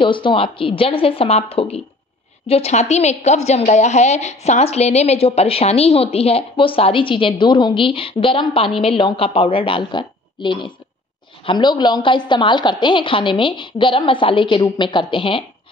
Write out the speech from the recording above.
दोस्तों आपकी जड़ से समाप्त होगी। जो छाती में कफ जम गया है, सांस लेने में जो परेशानी होती है, वो सारी चीज़ें दूर होंगी गर्म पानी में लौंग का पाउडर डालकर लेने से। हम लोग लौंग का इस्तेमाल करते हैं खाने में, गरम मसाले के रूप में करते हैं।